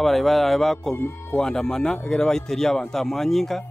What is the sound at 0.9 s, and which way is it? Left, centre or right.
Speech, left.